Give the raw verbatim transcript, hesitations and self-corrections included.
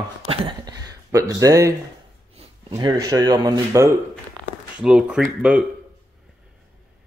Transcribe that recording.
But today, I'm here to show y'all my new boat. It's a little creek boat.